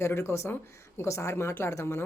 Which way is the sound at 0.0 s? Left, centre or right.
Left.